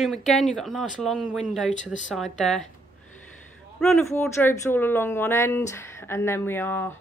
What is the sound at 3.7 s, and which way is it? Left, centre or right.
Speech, centre.